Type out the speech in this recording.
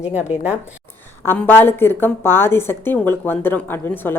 அப்படின்னா அம்பாளுக்கு இருக்கும் பாதி சக்தி உங்களுக்கு வந்துடும் அப்படின்னு சொல்ல.